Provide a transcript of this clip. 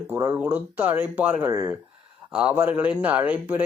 குரல் கொடுத்து அழைப்பார்கள். அவர்களின் அழைப்பினை.